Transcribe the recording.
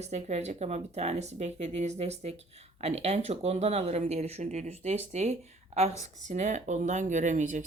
Destek verecek ama bir tanesi beklediğiniz destek, hani en çok ondan alırım diye düşündüğünüz desteği aksine ondan göremeyeceksiniz.